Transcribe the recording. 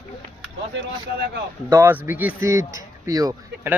10 বিকি seat প্রিয়। এটা।